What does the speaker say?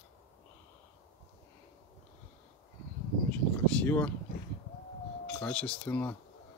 Очень красиво, качественно.